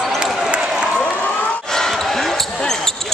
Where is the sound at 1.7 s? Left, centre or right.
Centre.